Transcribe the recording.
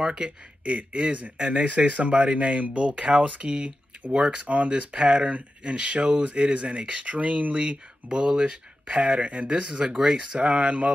Market, it isn't. And they say somebody named Bulkowski works on this pattern and shows it is an extremely bullish pattern. And this is a great sign,